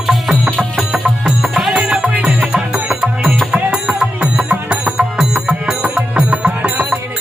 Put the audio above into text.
நான் என்ன பொய்தனை நான் மறைத்தான், வேறென்ன வழி என நான் அழைத்தான். ஏனோ என் மனம் தானா.